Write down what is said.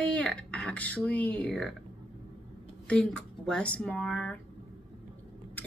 I actually think Westmar.